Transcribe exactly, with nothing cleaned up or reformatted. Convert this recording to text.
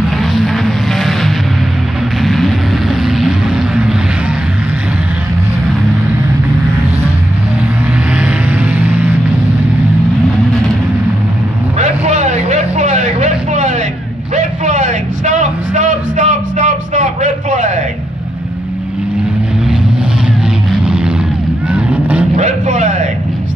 Red flag, red flag, red flag, red flag. Stop, stop, stop, stop, stop. Red flag. Red flag.